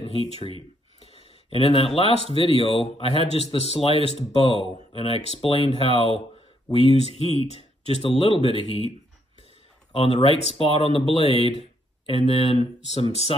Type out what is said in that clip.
And heat treat. And in that last video, I had just the slightest bow, and I explained how we use heat, just a little bit of heat, on the right spot on the blade, and then some